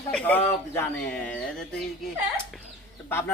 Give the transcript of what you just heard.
সব জানে। তুই কি পাবনা?